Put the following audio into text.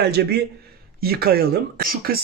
bir yıkayalım. Şu kısmı.